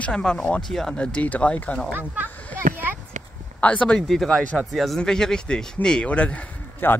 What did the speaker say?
Scheinbar ein Ort hier an der D3, keine Ahnung. Was machen wir jetzt? Ah, ist aber die D3, Schatzi, also sind wir hier richtig? Nee, oder? Ja,